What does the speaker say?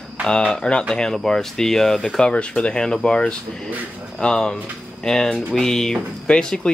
Or not the handlebars, the covers for the handlebars. And we basically